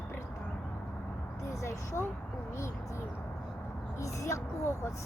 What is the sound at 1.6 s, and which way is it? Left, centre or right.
Speech, left.